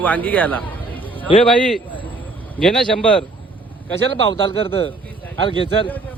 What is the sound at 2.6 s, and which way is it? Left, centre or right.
Speech, centre.